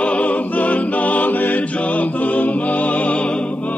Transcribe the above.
Of the knowledge of the love.